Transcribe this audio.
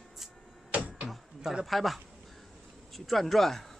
接着拍吧，去转转。